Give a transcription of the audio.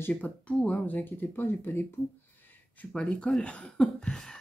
J'ai pas de poux, hein, vous inquiétez pas, j'ai pas des poux. Je suis pas à l'école.